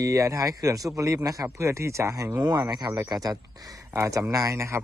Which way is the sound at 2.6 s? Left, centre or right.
Right.